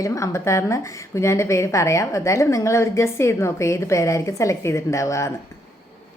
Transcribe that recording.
56-ന് കുഞ്ഞാന്റെ പേര് പറയാം. എന്തായാലും നിങ്ങളൊരു ഗസ് ചെയ്ത് നോക്കുക ഏത് പേരായിരിക്കും സെലക്ട് ചെയ്തിട്ടുണ്ടാവുക എന്ന്.